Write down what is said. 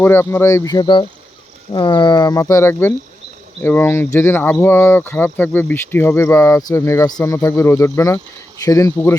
করে আপনারা এই বিষয়টা মাথায় রাখবেন। এবং যেদিন আবহাওয়া খারাপ থাকবে, বৃষ্টি হবে বা হচ্ছে মেঘাচ্ছন্ন থাকবে, রোদ উঠবে না, সেদিন পুকুরে।